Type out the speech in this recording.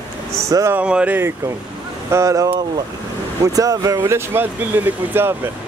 السلام عليكم. هلا والله. متابع، وليش ما تقول لي انك متابع؟